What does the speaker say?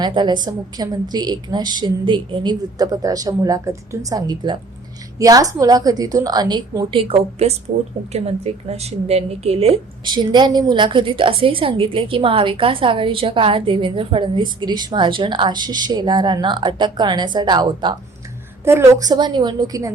आल्याचं मुख्यमंत्री एकनाथ शिंदे यांनी वृत्तपत्राच्या मुलाखतीतून सांगितलं. याच मुलाखतीतून अनेक मोठे गौप्यस्फोट मुख्यमंत्री एकनाथ शिंदे यांनी केले. शिंदे यांनी मुलाखतीत असेही सांगितले की महाविकास आघाडीच्या काळात देवेंद्र फडणवीस, गिरीश महाजन, आशिष शेलारांना अटक करण्याचा डाव होता. तर लोकसभा निवडणुकीनंतर.